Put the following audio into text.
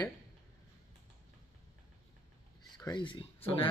It's crazy. So now.